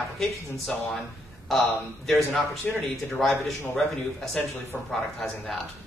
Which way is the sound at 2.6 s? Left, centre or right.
Left.